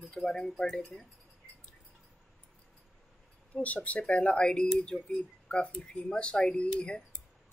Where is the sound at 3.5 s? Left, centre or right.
Left.